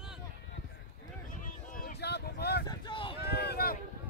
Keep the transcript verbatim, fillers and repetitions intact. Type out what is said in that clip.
Good job, Omar. Keep it up.